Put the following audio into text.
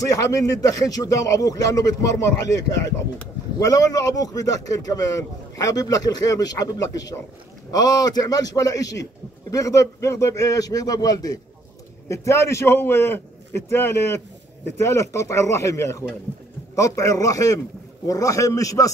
نصيحة مني، تدخنش قدام أبوك لأنه بيتمرمر عليك قاعد أبوك، ولو انه أبوك بدخن كمان حابب لك الخير مش حابب لك الشر. تعملش ولا إشي بيغضب ايش؟ بيغضب والديك. الثاني شو هو؟ الثالث قطع الرحم يا اخواني، قطع الرحم. والرحم مش بس.